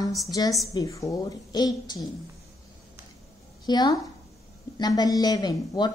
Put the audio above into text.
Comes just before 18. Here number 11. What